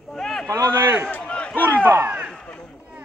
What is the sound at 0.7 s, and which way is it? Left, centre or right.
Speech, right.